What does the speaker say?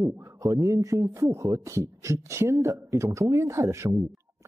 和黏菌复合体之间的一种中间态的生物。